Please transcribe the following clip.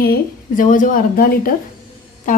हे जवळजवळ अर्धा लिटर.